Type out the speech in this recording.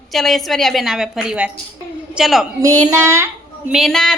ચલો, ઐશ્વર્યાબેન આવે ફરીવાર. ચલો, મેના, મેના.